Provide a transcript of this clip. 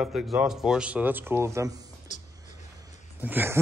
The exhaust for us, so that's cool of them.